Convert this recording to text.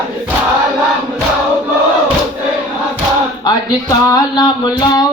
আজ সালাম।